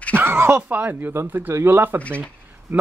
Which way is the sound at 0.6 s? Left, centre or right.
Right.